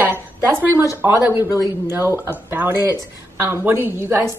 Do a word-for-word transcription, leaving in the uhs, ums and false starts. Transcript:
Yeah, that's pretty much all that we really know about it. Um, what do you guys